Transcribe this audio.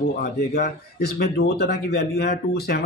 वो आ जाएगा। इसमें दो तरह की वैल्यू है, 2 7।